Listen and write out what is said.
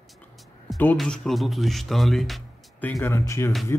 Todos os produtos Stanley têm garantia